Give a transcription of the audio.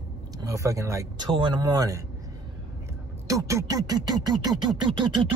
Motherfucking like 2 in the morning. Do, do, do, do, do, do, do, do, do, do, do.